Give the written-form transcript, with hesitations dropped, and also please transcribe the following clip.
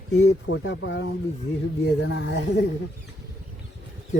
એ ફોટા પાડવામાં બીજી બે જણા આવ્યા છે.